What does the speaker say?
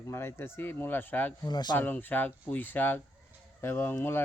মারাইতেছি মূলা শাক, মূলা শাক। পালং শাক, পুঁই শাক এবং মূলা।